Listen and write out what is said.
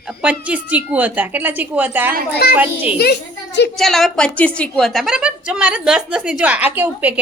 25 ચીકુ હતા. કેટલા ચીકુ હતા? 25. ચાલો, હવે 25 ચીકુ હતા, બરાબર? જો મારે 10 10ની, જો આ કેવું પેકેટ.